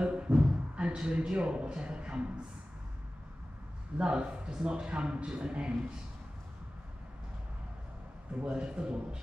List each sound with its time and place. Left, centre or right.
0.0 s speech: right
4.0 s a man's voice: right
8.4 s a man's voice: right